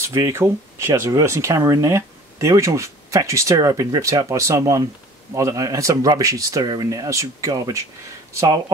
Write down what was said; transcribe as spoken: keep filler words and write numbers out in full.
Vehicle. She has a reversing camera in there. The original factory stereo had been ripped out by someone. I don't know, it had some rubbishy stereo in there, absolute garbage. So